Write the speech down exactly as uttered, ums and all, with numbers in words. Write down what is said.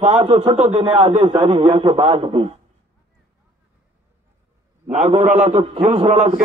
पांचों छठो दिन है आदेश जारी हुआ के बाद भी नागौर वाला तो क्यों वाला तो।